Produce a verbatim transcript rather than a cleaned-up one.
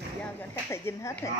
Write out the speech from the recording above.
Giao cho anh khách Trà Vinh hết rồi.